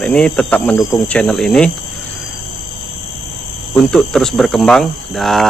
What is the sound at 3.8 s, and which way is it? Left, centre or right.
A man's voice, centre.